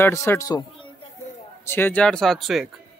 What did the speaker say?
6800, 6701।